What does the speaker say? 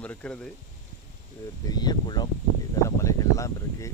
இருக்கிறது. இது பெரிய குளம். இதெல்லாம் மலைகள்லாம் இருக்குது.